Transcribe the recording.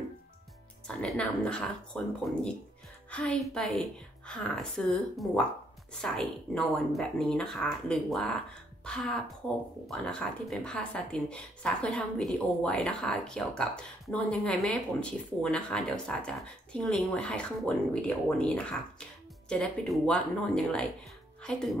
สาแนะนำนะคะ คนผมหยิกให้ไปหาซื้อหมวกใส่นอนแบบนี้นะคะ หรือว่าผ้าโพกหัวนะคะ ที่เป็นผ้าซาติน สาเคยทำวิดีโอไว้นะคะ เกี่ยวกับนอนยังไงไม่ให้ผมชี้ฟูนะคะ เดี๋ยวสาจะทิ้งลิงก์ไว้ให้ข้างบนวิดีโอนี้นะคะ จะได้ไปดูว่านอนอย่างไรให้ตื่น